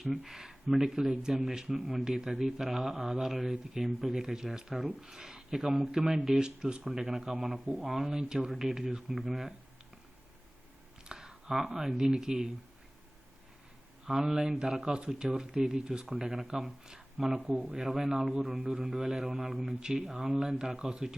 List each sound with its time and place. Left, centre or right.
0.0 s speech: centre
11.1 s speech: centre
14.0 s speech: centre
18.5 s speech: centre